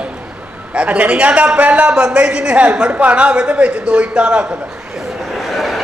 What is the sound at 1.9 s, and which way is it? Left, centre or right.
A man's voice, centre.